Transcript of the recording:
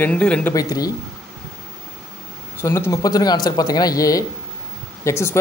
2 2 by 3. So 131 answer பார்த்தீங்கன்னா ஏ, X square.